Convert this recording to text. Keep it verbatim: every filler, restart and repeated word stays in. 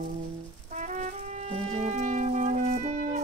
(no speech)